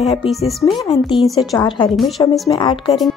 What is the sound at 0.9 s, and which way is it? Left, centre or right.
A woman's voice, centre.